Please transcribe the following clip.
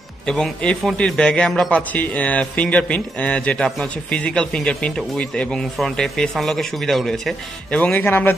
এবং এই ফোনটির ব্যাগে আমরা পাচ্ছি ফিঙ্গারপ্রিন্ট, যেটা আপনার হচ্ছে physical fingerprint with, এবং ফ্রন্টে ফেস আনলকের সুবিধাও রয়েছে। এবং এখানে আমরা